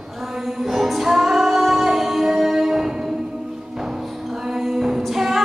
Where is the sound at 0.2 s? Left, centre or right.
Centre.